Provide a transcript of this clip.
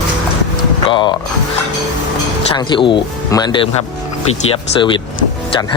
ก็ ช่างที่อู่เหมือนเดิมครับ พี่เจี๊ยบเซอร์วิสจัดให้